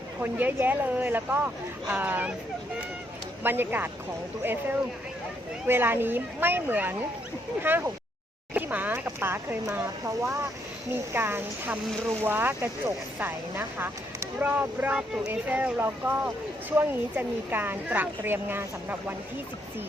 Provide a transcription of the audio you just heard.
คนเยอะแยะเลยแล้วก็ บรรยากาศของตูเอฟเฟล เวลานี้ไม่เหมือน 5-6 ที่ม้ากับป๋าเคยมา เพราะว่ามีการทำรั้วกระจกใสนะคะ รอบรอบตูเอฟเฟลแล้วก็ช่วงนี้จะมีการตระเตรียมงานสำหรับวันที่